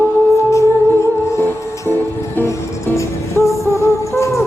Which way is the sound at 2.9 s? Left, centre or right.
Left.